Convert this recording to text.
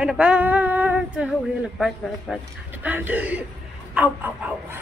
Naar buiten. Oh, heerlijk. Buiten, buiten, buiten. Buiten. Au, au, au.